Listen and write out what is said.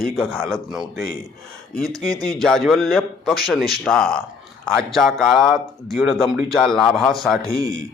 भीक घालत नव्हते. इतकी ती जाज्वल्य पक्षनिष्ठा. आजच्या काळात दीड दमडीच्या लाभासाठी.